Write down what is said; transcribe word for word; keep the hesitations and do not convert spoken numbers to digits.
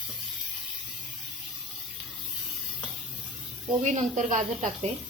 कोबीनंतर गाजर टाकते.